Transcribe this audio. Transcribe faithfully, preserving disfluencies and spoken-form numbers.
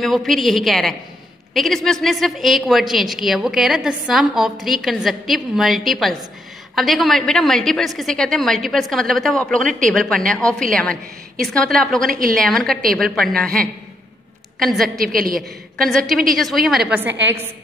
में वो फिर यही कह रहा है, लेकिन इसमें उसने सिर्फ एक वर्ड चेंज किया। वो कह रहा है the sum of three consecutive multiples। अब देखो बेटा, मल्टीपल्स किसे कहते हैं? मल्टीपल्स का मतलब होता है वो आप लोगों ने टेबल पढ़ना है ऑफ इलेवन। इसका मतलब आप लोगों ने इलेवन का टेबल पढ़ना है कंसेक्यूटिव के लिए। कंसेक्यूटिव इंटीजर्स वही हमारे पास है एक्स।